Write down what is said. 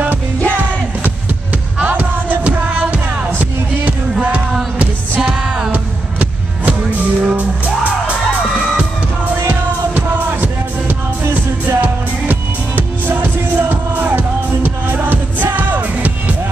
Yeah, I'm on the prowl now, sneaking around this town for you. Calling all cars, there's an officer down. Shot to the heart on the night on the town.